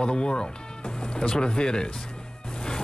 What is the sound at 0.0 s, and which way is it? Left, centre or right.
Speech, left.